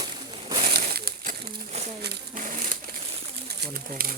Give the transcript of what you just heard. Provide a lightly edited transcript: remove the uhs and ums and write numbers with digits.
Nab txaij thiab.